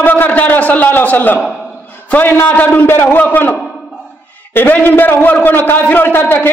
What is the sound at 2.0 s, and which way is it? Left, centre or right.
A man's voice, left.